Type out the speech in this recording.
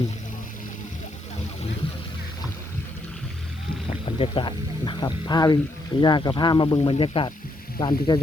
ครับบรรยากาศนะครับพาไปย่ากับพามาเบิ่งบรรยากาศร้านที่เขา